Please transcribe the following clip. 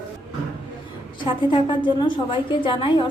সাথে থাকার জন্য সবাইকে জানাই।